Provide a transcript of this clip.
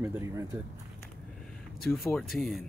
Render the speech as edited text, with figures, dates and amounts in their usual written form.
That he rented. 214.